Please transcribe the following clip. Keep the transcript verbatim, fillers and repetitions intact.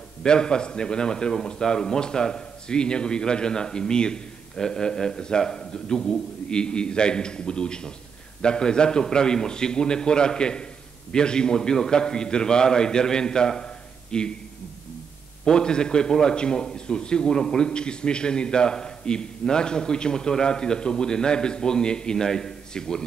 Belfast, nego nama treba Mostaru Mostar, svih njegovih građana i mir e, e, za dugu i, i zajedničku budućnost. Dakle, zato pravimo sigurne korake, bježimo od bilo kakvih drvara i derventa i poteze koje povlačimo su sigurno politički smišljeni da i način na koji ćemo to raditi da to bude najbezbolnije i najsigurnije.